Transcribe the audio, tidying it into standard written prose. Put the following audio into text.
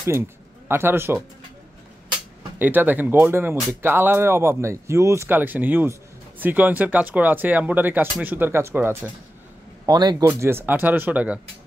Pink 1800। এটা দেখেন গোল্ডেনের মধ্যে, কালারের অভাব নাই, huge collection, huge সিকোয়েন্সের কাজ করা আছে, এমব্রয়ডারি কাশ্মীর সুতার কাজ করা আছে, অনেক গর্জিয়াস, 1800 টাকা।